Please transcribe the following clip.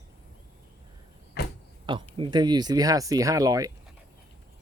อ้าวมันจะอยู่ที่400-500